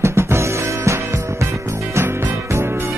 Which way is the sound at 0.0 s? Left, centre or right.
Right.